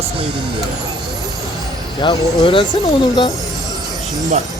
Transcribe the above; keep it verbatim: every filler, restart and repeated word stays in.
Basmayı bilmiyor. Ya o öğrensene Onur'dan. Şimdi bak.